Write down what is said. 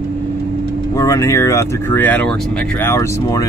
We're running here through Korea. I had to work some extra hours this morning.